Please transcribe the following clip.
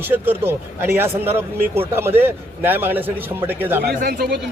निषेध करतो आणि या संदर्भात मी कोर्टामध्ये न्याय मागण्यासाठी 100% जाणार आहे. पोलिसांसोबत.